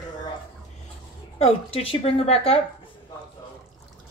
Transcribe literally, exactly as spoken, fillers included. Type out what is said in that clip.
Oh, did she bring her back up?